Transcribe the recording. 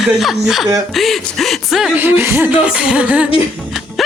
Ніде. Це Не будь сюди сложні.